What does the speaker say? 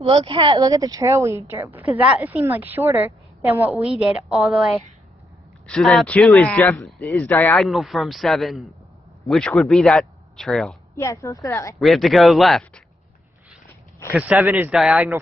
Look at the trail we drove, because that seemed like shorter than what we did all the way. So then 2 is diagonal from 7, which would be that trail. Yeah, so let's go that way. We have to go left. Because 7 is diagonal.